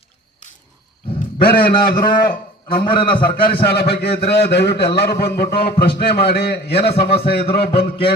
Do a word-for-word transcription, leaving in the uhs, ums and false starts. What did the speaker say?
ಬೇರೆ ಏನಾದರೂ ನಮ್ಮೂರಿನ ಸರ್ಕಾರಿ ಶಾಲೆ ಬಗ್ಗೆ ಇದ್ರೆ ದಯವಿಟ್ಟು ಎಲ್ಲರೂ ಬಂದ್ಬಿಟ್ಟು ಪ್ರಶ್ನೆ ಮಾಡಿ. ಏನೇ ಸಮಸ್ಯೆ ಇದ್ರು ಬಂದು ಕೇಳಿ.